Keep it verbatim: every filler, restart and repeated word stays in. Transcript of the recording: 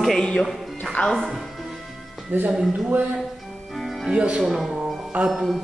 Anche io. Ciao. Noi siamo in due, io sono A.